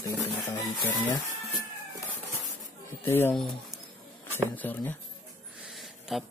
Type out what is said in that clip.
Itu kapasitornya, itu yang sensornya. Tapi